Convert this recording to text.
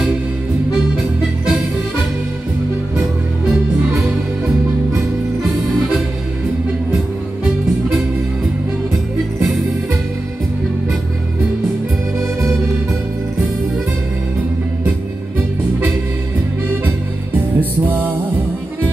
Le soir.